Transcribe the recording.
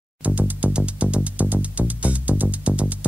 (no speech)